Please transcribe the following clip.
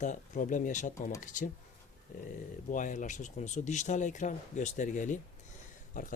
Da problem yaşatmamak için bu ayarlar söz konusu. Dijital ekran göstergeli.